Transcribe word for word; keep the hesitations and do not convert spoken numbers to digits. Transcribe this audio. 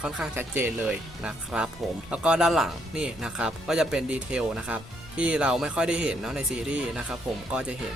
ค่อนข้างชัดเจนเลยนะครับผมแล้วก็ด้านหลังนี่นะครับก็จะเป็น detail นะครับที่เราไม่ค่อยได้เห็นเนาะในซีรีส์นะครับผมก็จะเห็น